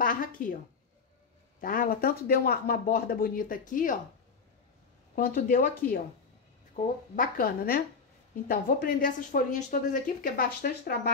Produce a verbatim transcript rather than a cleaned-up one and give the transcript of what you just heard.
Barra aqui, ó. Tá? Ela tanto deu uma, uma borda bonita aqui, ó, quanto deu aqui, ó. Ficou bacana, né? Então, vou prender essas folhinhas todas aqui, porque é bastante trabalho.